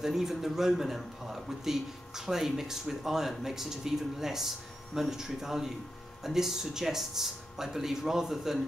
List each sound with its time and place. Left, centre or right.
0.0 s speech: centre